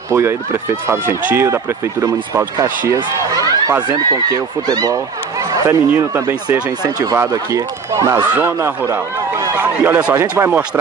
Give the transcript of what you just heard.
Apoio aí do prefeito Fábio Gentil, da Prefeitura Municipal de Caxias, fazendo com que o futebol feminino também seja incentivado aqui na zona rural. E olha só, a gente vai mostrar